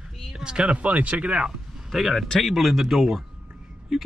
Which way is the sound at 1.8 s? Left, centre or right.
Centre.